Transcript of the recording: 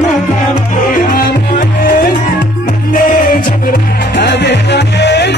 هذه العين.